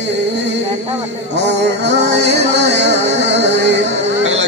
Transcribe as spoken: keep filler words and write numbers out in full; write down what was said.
आना।